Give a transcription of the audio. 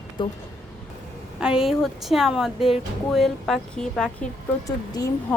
তো আর এই হচ্ছে আমাদের কোয়েল পাখি, পাখির প্রচুর ডিম।